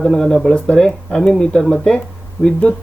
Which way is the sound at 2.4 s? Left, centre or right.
Left.